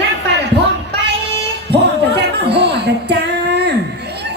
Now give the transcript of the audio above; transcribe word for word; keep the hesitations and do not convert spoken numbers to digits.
นางฟ้าน่ะพร้อมไป พ่อจะจะมาหอดนะจ้า